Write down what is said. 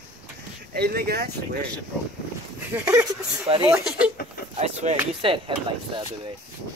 Hey, nigga, I swear. Shit, bro. Buddy, I swear, you said headlights the other day.